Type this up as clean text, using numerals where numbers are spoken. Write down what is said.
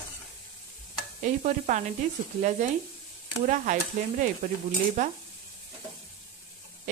ଏହିପରି ପାଣିଟି ଶୁଖିଲା ଯାଇ ପୁରା ହାଇ ଫ୍ଲେମ୍ରେ ଏପରି ବୁଲେଇବା।